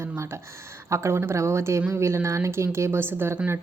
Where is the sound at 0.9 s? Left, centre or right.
Right.